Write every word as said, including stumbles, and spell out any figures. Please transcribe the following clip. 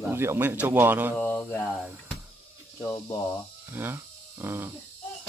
Uống rượu mới trâu bò thôi. Cho gà, cho bò. Thế á? Ừ.